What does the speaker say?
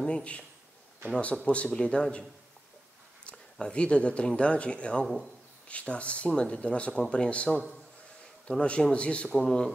Mente, a nossa possibilidade. A vida da Trindade é algo que está acima da nossa compreensão. Então nós vemos isso como